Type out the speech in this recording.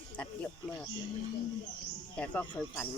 กัดเยอะมากเลย แต่ก็เคยฝัน